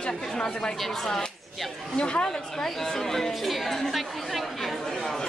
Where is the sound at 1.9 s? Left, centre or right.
Left.